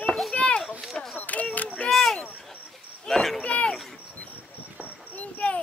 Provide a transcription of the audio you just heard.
Hindi! Hindi! Layo naman ng Hindi!